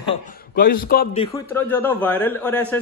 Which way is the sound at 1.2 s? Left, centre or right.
Centre.